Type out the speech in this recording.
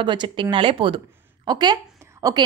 வச்சுக்கிட்டிங்கனாலே போதும். ஓகே.